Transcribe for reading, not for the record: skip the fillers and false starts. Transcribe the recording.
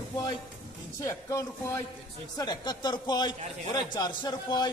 रुपये, 351 रुपये, 61 71 रुपये, पुरे 400 रुपये.